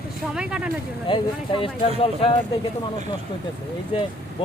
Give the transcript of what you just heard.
সময় কাটানোর জন্য। এই স্টার জলসা দেখে তো মানুষ নষ্ট হইতেছে। এই যে।